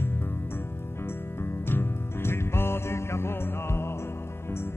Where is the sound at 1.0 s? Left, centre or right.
Left.